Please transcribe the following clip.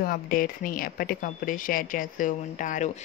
అప్డేట్స్ని ఎప్పటికప్పుడు షేర్ చేస్తూ ఉంటారు.